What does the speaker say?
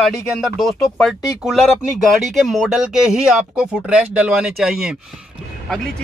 गाड़ी के अंदर दोस्तों पर्टिकुलर अपनी गाड़ी के मॉडल के ही आपको फुटरेस्ट डलवाने चाहिए। अगली चीज।